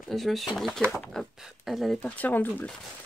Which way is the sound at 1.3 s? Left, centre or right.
Centre.